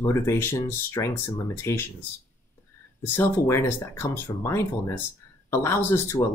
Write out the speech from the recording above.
Motivations, strengths, and limitations. The self-awareness that comes from mindfulness allows us to